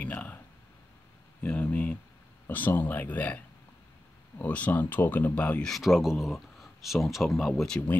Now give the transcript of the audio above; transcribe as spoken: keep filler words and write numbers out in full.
Nas. You know what I mean? A song like that. Or a song talking about your struggle, or a song talking about what you went